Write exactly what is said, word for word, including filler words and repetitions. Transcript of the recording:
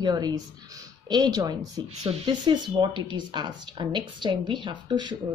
Here is A join C. So this is what it is asked, and next time we have to show,